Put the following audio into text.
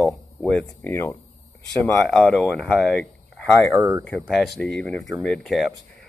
With, you know, semi-auto and higher capacity, even if they're mid caps.